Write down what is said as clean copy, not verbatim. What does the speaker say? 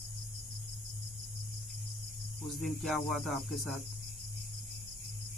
उस दिन क्या हुआ था आपके साथ?